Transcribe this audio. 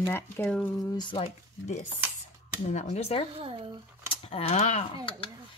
And that goes like this. And then that one goes there. Oh. Ah. I don't know.